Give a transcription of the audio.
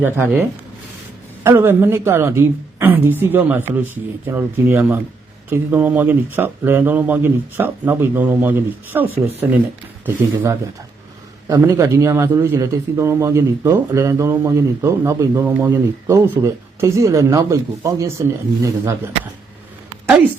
ပြထားတယ်အဲ့လိုပဲမနှစ်ကတော့ဒီစီကြောမှာဆိုလို့ရှိရင်ကျွန်တော်တို့ဒီနေရာမှာထိပ်စီး3လုံးပေါင်းခြင်းဒီ6လယ်3လုံးပေါင်းခြင်းဒီ6နောက်ပိတ်3လုံးပေါင်းခြင်းဒီ6ဆိုတဲ့စနစ်နဲ့တစ်ချိန်ကစားပြထားတယ်။မနှစ်ကဒီနေရာမှာဆိုလို့ရှိရင်လည်းထိပ်စီး3လုံးပေါင်းခြင်းဒီ3အလယ်3လုံးပေါင်းခြင်းဒီ3နောက်ပိတ်3လုံးပေါင်းခြင်းဒီ3ဆိုတဲ့ထိပ်စီးအလယ်နောက်ပိတ်ကိုပေါင်းခြင်းစနစ်အညီနဲ့ကစားပြထားတယ်။အဲ့ဒီ